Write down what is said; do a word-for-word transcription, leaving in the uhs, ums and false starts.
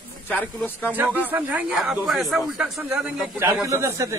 चार किलो से कम जब भी होगा। समझाएंगे आपको ऐसा उल्टा समझा देंगे कि चार किलो दर से।